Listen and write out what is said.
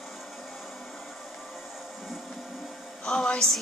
Oh, I see.